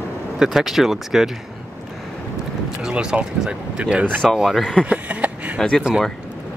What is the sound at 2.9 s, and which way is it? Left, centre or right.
Speech, centre.